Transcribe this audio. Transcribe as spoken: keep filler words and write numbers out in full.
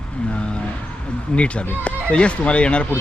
नीट चालू आहे. तर येस, तुम्हाला येणार पुढच्या.